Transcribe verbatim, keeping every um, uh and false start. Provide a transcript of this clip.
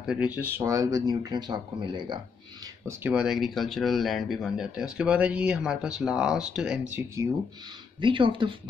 पे richest soil with nutrients आपको मिलेगा। उसके बाद एग्रीकल्चरल लैंड भी बन जाता है। उसके बाद है जी हमारे पास last M C Q, which of the।